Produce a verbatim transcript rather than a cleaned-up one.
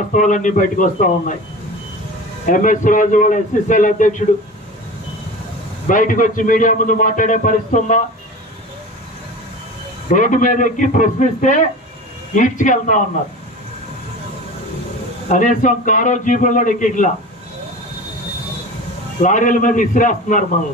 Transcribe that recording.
వాస్తవాలన్నీ బయటకు వస్తూ ఉన్నాయి. ఎంఎస్ రాజు వాళ్ళ ఎస్ఎస్ఎల్ అధ్యక్షుడు బయటకు వచ్చి మీడియా ముందు మాట్లాడే పరిస్థితి ఉందా? రోడ్డు మీద ఎక్కి ప్రశ్నిస్తే ఈడ్చుకెళ్తా ఉన్నారు. కనీసం కారో జీపో కూడా ఎక్కి ఇట్లా లారీల మీద ఇసిరేస్తున్నారు మనల్ని.